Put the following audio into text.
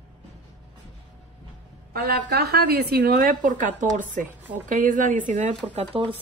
Para la caja 19 por 14, ok, es la 19 por 14.